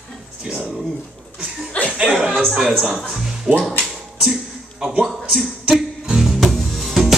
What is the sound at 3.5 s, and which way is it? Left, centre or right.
Speech, centre.